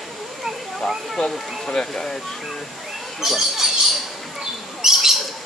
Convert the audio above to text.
啥子出来是出来个？在吃西瓜。